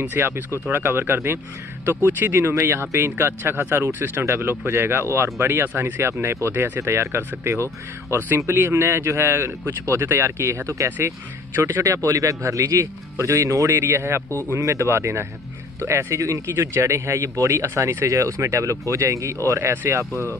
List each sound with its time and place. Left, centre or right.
0.2 s speech: right
4.3 s speech: right
4.6 s speech: right
6.5 s speech: right
6.8 s speech: right
10.4 s speech: right
11.5 s speech: right
11.8 s speech: right
19.7 s speech: right